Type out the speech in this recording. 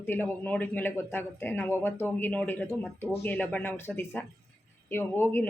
ಗೊತ್ತಿಲ್ಲ, ಹೋಗಿ ನೋಡಿದ ಮೇಲೆ ಗೊತ್ತಾಗುತ್ತೆ. ನಾವು ಅವತ್ತು ಹೋಗಿ ನೋಡಿರೋದು, ಮತ್ತು ಹೋಗಿ ಇಲ್ಲ ಬಣ್ಣ ಹೊಡ್ಸೋ ದಿವಸ. ಇವಾಗ ಹೋಗಿ.